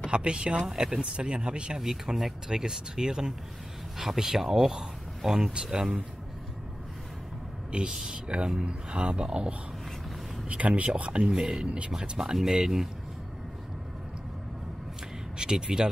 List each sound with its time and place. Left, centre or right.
0.1 s speech: right
0.6 s speech: centre
1.1 s speech: right
1.8 s speech: centre
2.5 s speech: right
4.0 s speech: centre
8.0 s speech: right
9.2 s speech: right
10.6 s speech: right
11.2 s speech: right
12.2 s speech: centre
15.5 s speech: centre